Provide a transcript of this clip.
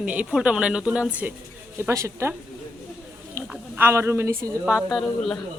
এই ফুলটা মনে হয় নতুন আনছে, এই পাশেরটা। আমার রুমে নিচে যে পাতার ওগুলা।